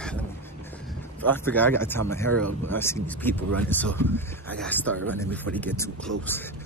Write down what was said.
I forgot I got to tie my hair up, but I see these people running, so I got to start running before they get too close.